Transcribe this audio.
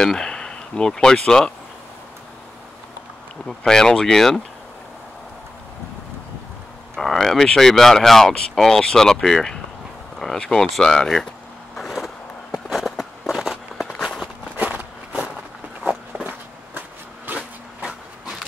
And a little close up of the panels again. Alright, let me show you about how it's all set up here. Alright, let's go inside here.